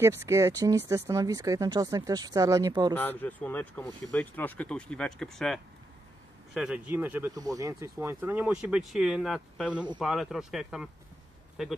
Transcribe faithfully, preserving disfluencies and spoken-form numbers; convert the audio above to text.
Kiepskie, cieniste stanowisko i ten czosnek też wcale nie porósł. Także słoneczko musi być, troszkę tą śliweczkę prze, przerzedzimy, żeby tu było więcej słońca. No nie musi być na pełnym upale, troszkę jak tam tego.